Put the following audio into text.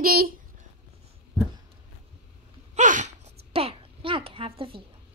Ah, it's better. Now I can have the view.